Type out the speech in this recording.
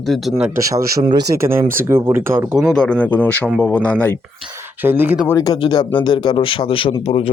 জন্য একটা সাজেশন রয়েছে। এখানে এমসিকিউ পরীক্ষা হওয়ার কোনো ধরনের কোনো সম্ভাবনা নাই। সেই লিখিত পরীক্ষার যদি আপনাদের কারোর সাজেশন প্রয়োজন।